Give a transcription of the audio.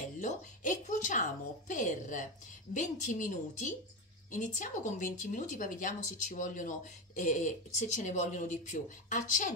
E cuociamo per 20 minuti. Iniziamo con 20 minuti, poi vediamo se ci vogliono, se ce ne vogliono di più. A